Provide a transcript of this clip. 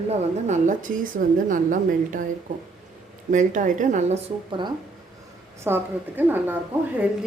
வந்து நல்லா சீஸ் வந்து நல்லா மெல்ட் ஆகிருக்கும். மெல்ட் ஆகிட்டு நல்லா சூப்பராக சாப்பிட்றதுக்கு நல்லாயிருக்கும். ஹெல்தி.